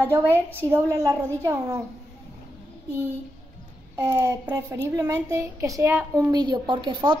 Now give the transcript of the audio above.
Yo ver si doblas la rodilla o no. Y preferiblemente que sea un vídeo, porque fotos.